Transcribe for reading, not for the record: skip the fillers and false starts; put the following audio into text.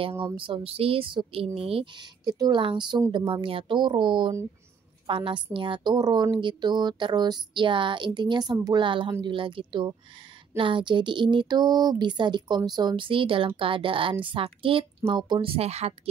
Yang ngonsumsi sup ini itu langsung demamnya turun, panasnya turun gitu, terus ya intinya sembuh lah alhamdulillah gitu. Nah, jadi ini tuh bisa dikonsumsi dalam keadaan sakit maupun sehat.